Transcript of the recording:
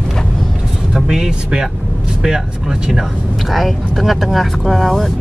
Tapi sepiak sepiak sekolah Cina. Kai, tengah-tengah sekolah laut.